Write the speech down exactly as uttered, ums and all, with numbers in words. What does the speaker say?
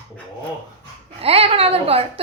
এই এখন আদর কর।